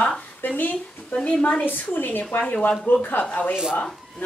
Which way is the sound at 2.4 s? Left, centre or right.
Left.